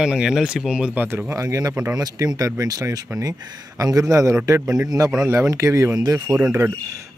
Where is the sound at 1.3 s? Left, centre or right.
Right.